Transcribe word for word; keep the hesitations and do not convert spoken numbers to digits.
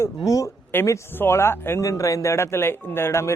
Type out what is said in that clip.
ரூ எமிட் சோலா என்கின்ற இந்த இடத்துல இந்த இடம்.